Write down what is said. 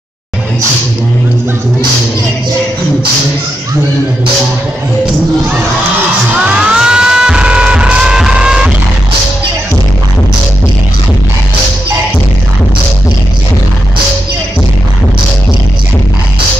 (no speech)